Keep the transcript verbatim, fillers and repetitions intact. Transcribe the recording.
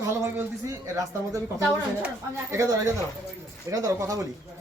ভালোভাবে বলতেছি, রাস্তার মধ্যে আমি কথা বলতেছি না। এখানে দাঁড়াও, এখানে দাঁড়াও, এখানে দাঁড়াও, কথা বলি।